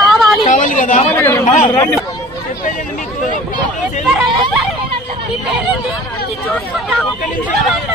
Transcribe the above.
కావాలి కదా. చెప్పేది మీకు.